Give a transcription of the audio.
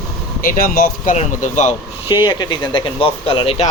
এটা মফ কালারের মধ্যে, ওয়াও, সেই একটা ডিজাইন দেখেন, মফ কালার। এটা।